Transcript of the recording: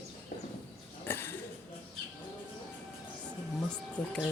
मस्त काय.